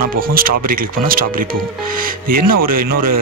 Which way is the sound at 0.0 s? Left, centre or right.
Right.